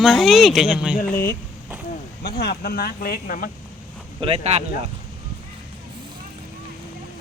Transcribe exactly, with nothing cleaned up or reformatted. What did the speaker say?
ไม่ก็ยังไม่ เรือนเล็ก มันหาบน้ำหนักเล็กนะมัน ตัวได้ตันเหรอ?